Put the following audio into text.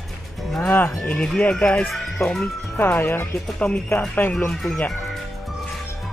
Nah, ini dia guys, Tomica ya. Kita Tomica apa yang belum punya?